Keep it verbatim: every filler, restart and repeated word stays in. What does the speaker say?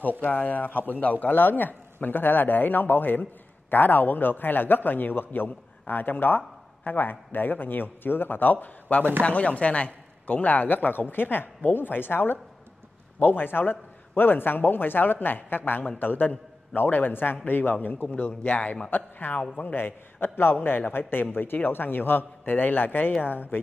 Thuộc uh, hộp đựng đồ cỡ lớn nha. Mình có thể là để nón bảo hiểm cả đầu vẫn được, hay là rất là nhiều vật dụng à, trong đó các bạn, để rất là nhiều, chứa rất là tốt. Và bình xăng của dòng xe này cũng là rất là khủng khiếp ha, bốn phẩy sáu lít, bốn phẩy sáu lít. Với bình xăng bốn phẩy sáu lít này, các bạn mình tự tin đổ đầy bình xăng đi vào những cung đường dài mà ít hao vấn đề, ít lo vấn đề là phải tìm vị trí đổ xăng nhiều hơn. Thì đây là cái vị.